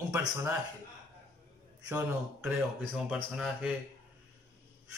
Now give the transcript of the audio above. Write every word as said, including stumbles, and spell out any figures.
Un personaje. Yo no creo que sea un personaje.